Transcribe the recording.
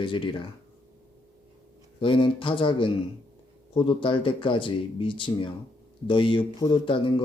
맺으리라. 너희는 타작은 포도 딸 때까지 미치며 너희의 포도 따는.